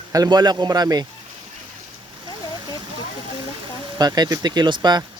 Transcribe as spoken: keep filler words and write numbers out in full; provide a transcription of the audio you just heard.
Halimbawa lang kung marami. Kaya, kahit fifty kilos pa. Pa, kahit fifty kilos pa.